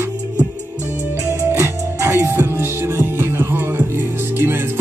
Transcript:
How you feeling? Shit ain't even hard. Yeah, ski mask.